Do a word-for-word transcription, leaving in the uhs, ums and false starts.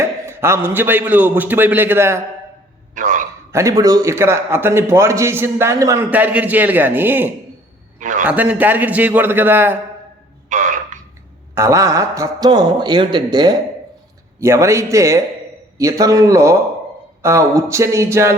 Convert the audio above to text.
ఆ ముంజ బైబిల్ ముష్టి బైబిలే కదా. అవును. అంటే ఇప్పుడు ఇక్కడ అతన్ని పాడు చేసిన దాన్ని మనం టార్గెట్ చేయాలి కానీ అతన్ని టార్గెట్ చేయకూడదు కదా. అవును. అలా తత్వం ఏమిటంటే ఎవరైతే ఇతరుల్లో ఆ ఉచ్చ నీచాలు.